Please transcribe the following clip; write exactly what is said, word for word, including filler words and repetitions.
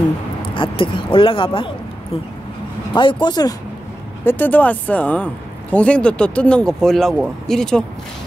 응. 아 뜨거. 올라가 봐. 응. 아이, 꽃을 왜 뜯어왔어? 동생도 또 뜯는 거 보려고. 이리 줘.